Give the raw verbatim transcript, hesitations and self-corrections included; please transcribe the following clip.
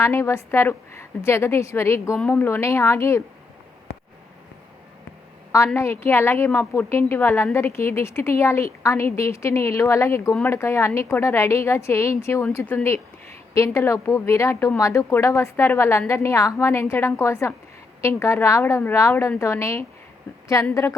రానే వస్తారు. జగదీశ్వరి గుమ్మంలోనే ఆగి అన్నయ్యకి అలాగే మా పుట్టింటి వాళ్ళందరికీ దిష్టి తీయాలి అని దిష్టి నీళ్ళు అలాగే గుమ్మడికాయ అన్నీ కూడా రెడీగా చేయించి ఉంచుతుంది. ఇంతలోపు విరాట్, మధు కూడా వస్తారు వాళ్ళందరినీ ఆహ్వానించడం కోసం. ఇంకా రావడం రావడంతోనే చంద్ర.